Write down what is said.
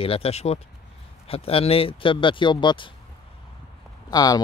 Tökéletes volt. Hát ennél többet, jobbat.